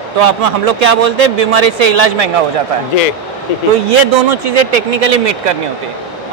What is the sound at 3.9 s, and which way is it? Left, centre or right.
Speech, right.